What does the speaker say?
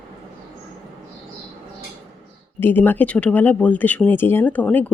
দিদিমাকে ছোটোবেলায় বলতে শুনেছি জানো তো, অনেক।